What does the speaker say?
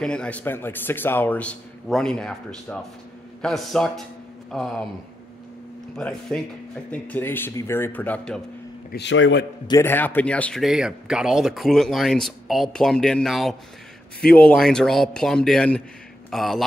In it, and I spent like 6 hours running after stuff. Kind of sucked, but I think today should be very productive. I can show you what did happen yesterday. I've got all the coolant lines all plumbed in now. Fuel lines are all plumbed in. A lot.